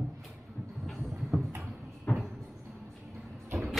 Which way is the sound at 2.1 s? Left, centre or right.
Left.